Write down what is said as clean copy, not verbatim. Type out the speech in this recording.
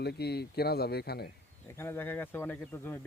কি কেনা যাবে এখানে? এখানে দেখা গেছে অনেকে তো জমি।